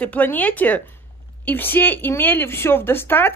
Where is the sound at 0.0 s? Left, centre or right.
Centre.